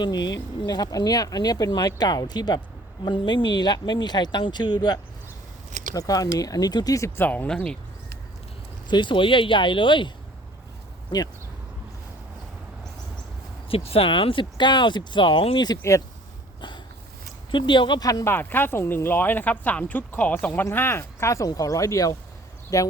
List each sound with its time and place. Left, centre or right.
0.6 s speech: left
3.0 s speech: left
5.9 s speech: left
7.2 s speech: centre
8.9 s speech: left
11.1 s speech: left
14.1 s speech: left
15.8 s speech: left
16.6 s a sound: left
17.5 s speech: left
18.0 s speech: left
18.3 s speech: left
21.0 s speech: left